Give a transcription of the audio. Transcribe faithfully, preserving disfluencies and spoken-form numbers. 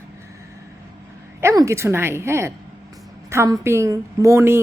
এমন কিছু নাই। হ্যাঁ, থাম্পিং, মোনিং।